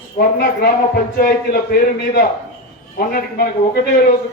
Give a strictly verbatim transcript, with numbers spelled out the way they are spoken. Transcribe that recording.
స్వర్ణ గ్రామ పంచాయతీల పేరు మీద మొన్నటికి మనకు ఒకటే రోజు.